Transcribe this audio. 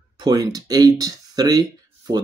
0.83 for.